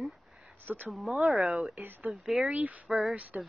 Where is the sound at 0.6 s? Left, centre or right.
Right.